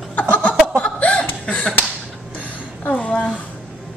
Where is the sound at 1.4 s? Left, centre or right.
Left.